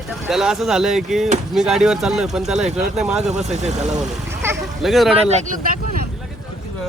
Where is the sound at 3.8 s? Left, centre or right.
Centre.